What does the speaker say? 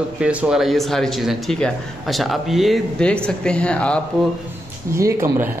Toothpaste वगैरह, ये सारी चीज़ें, ठीक है। अच्छा, अब ये देख सकते हैं आप, ये कमरा है।